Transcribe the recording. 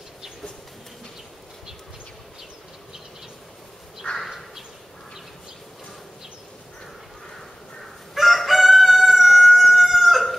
(no speech)